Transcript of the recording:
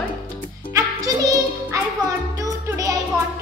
Actually, today I want